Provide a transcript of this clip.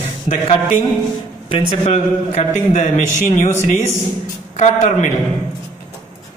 The cutting principal cutting the machine used is cutter mill.